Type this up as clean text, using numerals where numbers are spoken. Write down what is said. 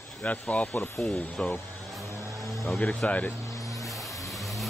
That's all for the pool, so don't get excited.